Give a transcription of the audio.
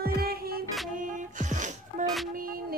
रहे थे। मम्मी ने।